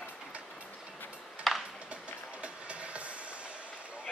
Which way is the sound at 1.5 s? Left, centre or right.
Centre.